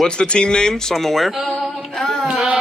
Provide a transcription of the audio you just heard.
What's the team name, so I'm aware?